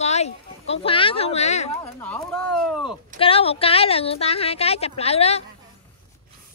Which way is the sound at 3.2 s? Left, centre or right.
Centre.